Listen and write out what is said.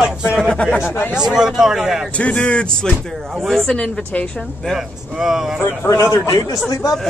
This is where the party happens. Two dudes sleep there. Is this an invitation? Yes. Oh, for another dude to sleep up